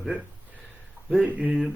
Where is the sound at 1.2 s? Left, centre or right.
Right.